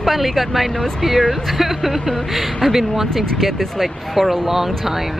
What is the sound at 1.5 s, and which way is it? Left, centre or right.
Speech, centre.